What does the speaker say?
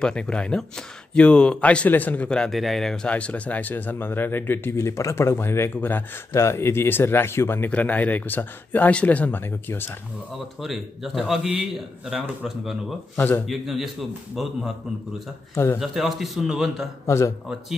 पर्ने कुरा होइन। यो आइसोलेसनको कुरा धेरै आइरहेको छ। आइसोलेसन आइसोलेसन भनेर रेडियो टिभीले पटक पटक भनिरहेको कुरा र यदि यसरी राखियो भन्ने कुरा नै आइरहेको छ। यो आइसोलेसन भनेको के हो सर? अब थोरै जस्तै अघि राम्रो प्रश्न गर्नुभयो। हजुर। यो एकदम यसको बहुत महत्त्वपूर्ण कुरो छ। जस्तै अस्ति सुन्नुभयो नि त। हजुर। अब।